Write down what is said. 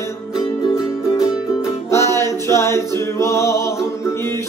I tried to warn you.